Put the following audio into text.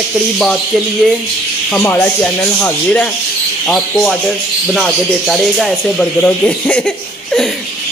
करीब बात के लिए हमारा चैनल हाजिर है, आपको ऑर्डर बना के देता रहेगा ऐसे बर्गरों के।